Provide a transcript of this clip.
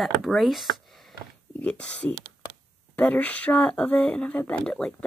That brace, you get to see a better shot of it, and if I bend it like